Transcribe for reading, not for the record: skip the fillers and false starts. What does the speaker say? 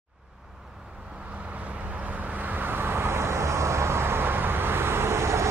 (no speech)